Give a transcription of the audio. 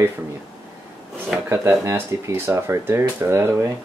From you. So I'll cut that nasty piece off right there, throw that away.